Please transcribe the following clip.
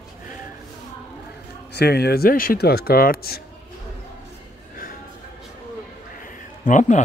Sieviņa redzēja šitās kārtas? Nu, atnāc.